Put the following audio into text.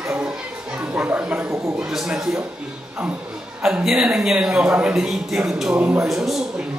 Ñu contact, ma ne ko kooku des na ci yow. Am ak ñeneen ak ñeneen ñoo xam ne dañuy dégg coowu Mbaye Zoss.